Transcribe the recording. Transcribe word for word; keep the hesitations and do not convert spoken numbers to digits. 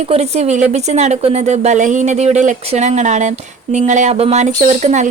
കുറിച്ച് വിലപിച്ച് നടക്കുന്നത് ബലഹീനതയുടെ ലക്ഷണങ്ങളാണ്. നിങ്ങളെ അപമാനിച്ചവർക്ക്.